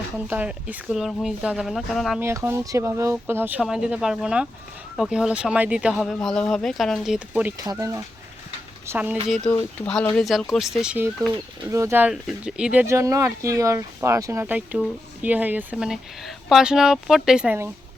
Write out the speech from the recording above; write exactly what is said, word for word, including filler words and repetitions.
এখন তার স্কুল ওর হুইজ দেওয়া যাবে না, কারণ আমি এখন সেভাবেও কোথাও সময় দিতে পারবো না। ওকে হলো সময় দিতে হবে ভালোভাবে, কারণ যেহেতু পরীক্ষা, তাই না? সামনে যেহেতু একটু ভালো রেজাল্ট করছে, সেহেতু রোজার ঈদের জন্য আর কি ওর পড়াশোনাটা একটু ইয়ে হয়ে গেছে, মানে পড়াশোনা পড়তেই চায়নি।